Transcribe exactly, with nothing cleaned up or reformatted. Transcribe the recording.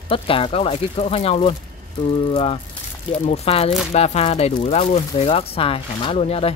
Tất cả các loại kích cỡ khác nhau luôn, từ điện một pha đến ba pha đầy đủ cho bác luôn, về các bác xài thoải mái luôn nhá. Đây.